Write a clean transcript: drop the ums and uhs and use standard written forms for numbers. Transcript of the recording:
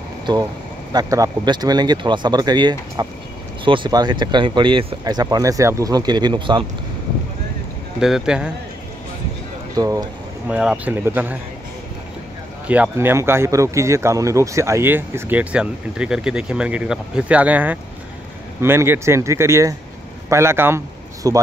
तो डॉक्टर आपको बेस्ट मिलेंगे। थोड़ा सब्र करिए, आप शोर सिफारिश के चक्कर में पड़िए, ऐसा पढ़ने से आप दूसरों के लिए भी नुकसान दे देते हैं। तो मेरा आपसे निवेदन है कि आप नियम का ही प्रयोग कीजिए, कानूनी रूप से आइए। इस गेट से एंट्री करके देखिए, मेन गेट की तरफ फिर से आ गए हैं। मेन गेट से एंट्री करिए। पहला काम सुबह।